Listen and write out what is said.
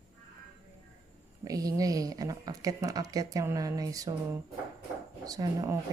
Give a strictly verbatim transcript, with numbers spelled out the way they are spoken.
Maingay eh. Anak, akyat ng akyat yung nanay. So, sana okay.